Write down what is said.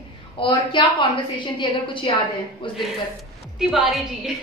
और क्या कॉन्वर्सेशन थी, अगर कुछ याद है उस दिन पर? तिवारी जी।